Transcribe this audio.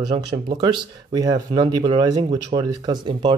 Junction blockers. We have nondepolarizing, which were discussed in part